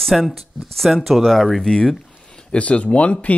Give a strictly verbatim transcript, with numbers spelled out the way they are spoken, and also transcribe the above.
Scento that I reviewed. It says one piece.